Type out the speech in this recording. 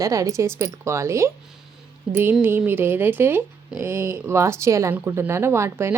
Ready చేసి పెట్టుకోవాలి. దీన్ని మీరు ఏదైతే వాష్ చేయాలనుకుంటున్నారో వాటిపైన.